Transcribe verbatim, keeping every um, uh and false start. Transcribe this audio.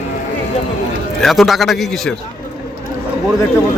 এত টাকাটা কি কিসের? গরু দেখতে।